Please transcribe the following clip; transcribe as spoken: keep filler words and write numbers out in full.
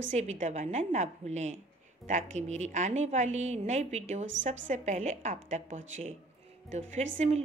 उसे भी दबाना ना भूलें, ताकि मेरी आने वाली नई वीडियो सबसे पहले आप तक पहुंचे। तो फिर से मिलूँ।